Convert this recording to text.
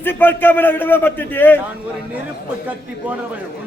பார்க்காம நான் விடவே மாட்டேன். நான் ஒரு நெருப்பு கட்டி போனவள்.